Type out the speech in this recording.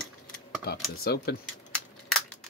Pop this open.